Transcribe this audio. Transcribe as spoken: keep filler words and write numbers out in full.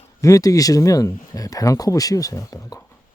눈에 띄기 싫으면 예, 배낭 커버 씌우세요. 배낭 커버.